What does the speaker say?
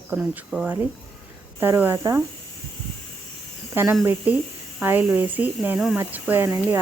పక్కన ఉంచుకోవాలి. తరువాత పెనం పెట్టి ఆయిల్ వేసి, నేను మర్చిపోయానండి.